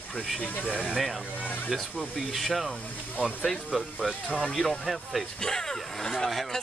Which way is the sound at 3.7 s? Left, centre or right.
Right.